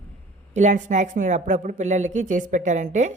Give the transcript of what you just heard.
ఇలాంటి స్నాక్స్ మీరు అప్పుడప్పుడు పిల్లలకి చేసి పెట్టారంటే.